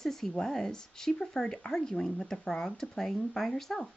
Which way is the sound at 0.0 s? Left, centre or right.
Centre.